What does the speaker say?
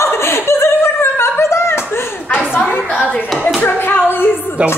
Does anyone remember that? I saw it the other day. It's from Hallie's. The